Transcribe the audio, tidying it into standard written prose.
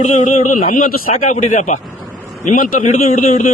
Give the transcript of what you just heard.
ಹಿಡಿದು ಹಿಡಿದು ಹಿಡಿದು ನಮ್ಗಂತೂ ಸಾಕಾಗ್ಬಿಟ್ಟಿದೆಯಪ್ಪ. ನಿಮ್ಮಂತವ್ರು ಹಿಡಿದು ಹಿಡಿದು ಹಿಡಿದು.